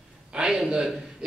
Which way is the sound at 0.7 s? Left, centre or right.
Centre.